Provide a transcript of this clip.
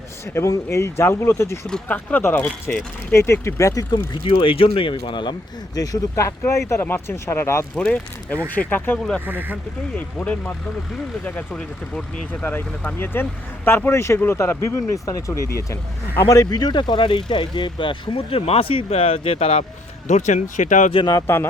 এবং এই জালগুলোতে যে শুধু কাঁকড়া ধরা হচ্ছে, এটা একটি ব্যতিক্রম ভিডিও এই জন্যই আমি বানালাম যে শুধু কাঁকড়াই তারা মারছেন সারা রাত ভরে, এবং সেই কাঁকড়াগুলো এখন এখান থেকেই এই বোর্ডের মাধ্যমে বিভিন্ন জায়গায় ছড়িয়ে যাচ্ছে। বোর্ড নিয়ে এসে তারা এখানে থামিয়েছেন, তারপরেই সেগুলো তারা বিভিন্ন স্থানে ছড়িয়ে দিয়েছেন। আমার এই ভিডিওটা করার এইটাই যে সমুদ্রের মাছই যে তারা ধরছেন সেটাও যে না তা না।